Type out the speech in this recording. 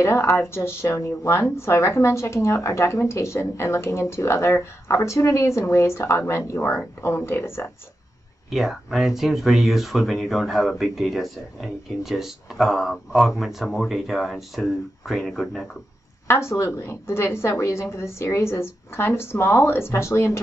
I've just shown you one, so I recommend checking out our documentation and looking into other opportunities and ways to augment your own data sets. Yeah, and it seems very useful when you don't have a big data set and you can just augment some more data and still train a good network. Absolutely. The data set we're using for this series is kind of small, especially in